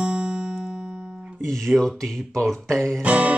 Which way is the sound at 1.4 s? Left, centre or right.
Centre.